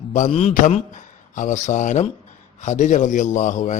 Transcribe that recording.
ബന്ധം അവസാനം ഖദീജ റളിയല്ലാഹു.